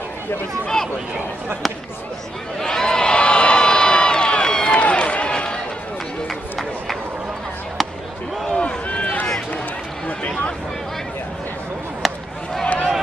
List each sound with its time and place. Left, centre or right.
2.6 s a sound: centre
4.8 s run: left
8.5 s run: left
12.0 s chop: centre
12.6 s run: left